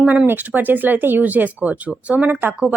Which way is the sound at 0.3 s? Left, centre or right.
Right.